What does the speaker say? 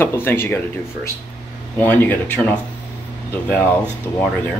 Couple of things you got to do first. One, you got to turn off the valve, the water there.